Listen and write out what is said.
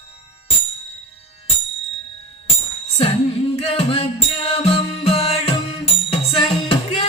സംഗമഗ്രാമം വാഴും.